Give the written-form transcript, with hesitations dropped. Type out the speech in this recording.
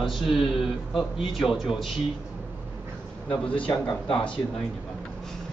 是1997，那不是香港大限那一年吗？